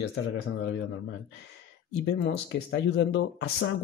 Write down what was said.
Ya está regresando a la vida normal. Y vemos que está ayudando a Sawa.